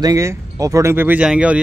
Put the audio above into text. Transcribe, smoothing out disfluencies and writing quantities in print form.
देंगे, off roading पे भी जाएंगे। और ये।